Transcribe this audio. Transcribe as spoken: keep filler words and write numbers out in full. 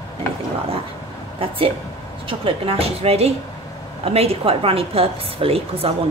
anything like that. That's it. The chocolate ganache is ready. I made it quite runny purposefully because I want